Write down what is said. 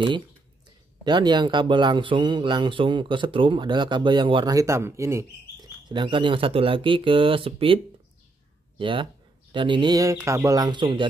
Dan yang kabel langsung ke setrum adalah kabel yang warna hitam ini. Sedangkan yang satu lagi ke speed ya. Dan ini ya kabel langsung.